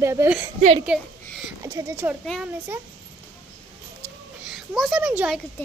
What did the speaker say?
लड़के अच्छा अच्छा छोड़ते हैं हम इसे, मौसम एंजॉय करते हैं।